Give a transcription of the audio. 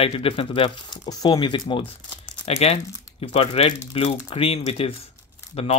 Slightly different. So there are four music modes. Again, you've got red, blue, green, which is the